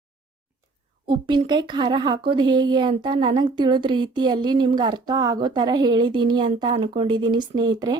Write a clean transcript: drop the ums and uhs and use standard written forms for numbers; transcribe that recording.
ಉಪ್ಪಿನಕಾಯಿ ಖಾರ ಹಾಕೋದು ಹೇಗೆ ಅಂತ ನನಗೆ ತಿಳಿದ ರೀತಿಯಲ್ಲಿ ನಿಮ್ಗೆ ಅರ್ಥ ಆಗೋ ಥರ ಹೇಳಿದ್ದೀನಿ ಅಂತ ಅಂದ್ಕೊಂಡಿದ್ದೀನಿ ಸ್ನೇಹಿತರೆ.